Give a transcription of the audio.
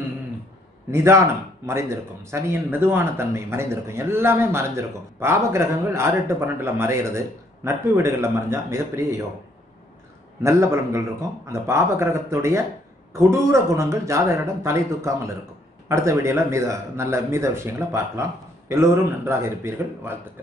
நிதானம் மறைந்திருக்கும், சனியின் மெதுவான தன்மை மறைந்திருக்கும், எல்லாமே மறைஞ்சிருக்கும். பாப கிரகங்கள் 6, 8, 12 மறையிறது நட்பு வீடுகளில் மறைஞ்சா மிகப்பெரிய யோகம், நல்ல பலன்கள் இருக்கும். அந்த பாப கிரகத்துடைய கொடூர குணங்கள் ஜாதகரிடம் தலை தூக்காமல் இருக்கும். அடுத்த வீடியோல மீத விஷயங்களை பார்க்கலாம். எல்லோரும் நன்றாக இருப்பீர்கள். வாழ்த்துக்கள்.